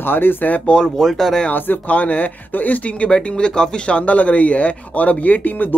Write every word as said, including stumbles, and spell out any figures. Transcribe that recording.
हारिस है, Paul Walter है, आसिफ खान है। तो इस टीम की बैटिंग मुझे काफी शानदार लग रही है। और अब ये टीम।